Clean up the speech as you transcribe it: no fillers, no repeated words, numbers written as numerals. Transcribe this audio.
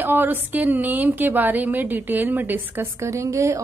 और उसके नेम के बारे में डिटेल में डिस्कस करेंगे।